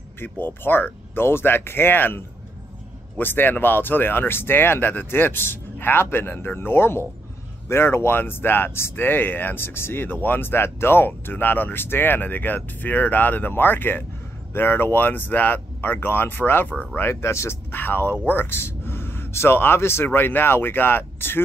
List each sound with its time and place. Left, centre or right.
0.2 s speech: left
17.0 s speech: left